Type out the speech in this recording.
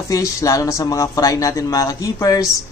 Fish, lalo na sa mga fry natin mga keepers.